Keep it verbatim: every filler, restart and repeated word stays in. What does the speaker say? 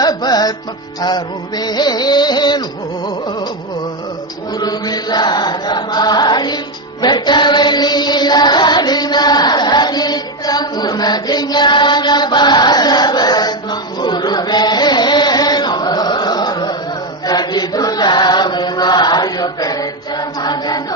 பத்ம அருவேனோ. உருவில்லாத வாழி வெட்ட வெளியில் ஆடினார் அனித்தம் உனது ஞான பாதபத்மம் உருவேனோ. கடிதுலாவு வாயு பெற்ற மகன்.